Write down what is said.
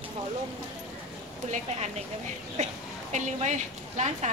ขอล่ม คุณเล็กไปอันหนึ่งได้ไหม เป็นลืมไว้ร้านสา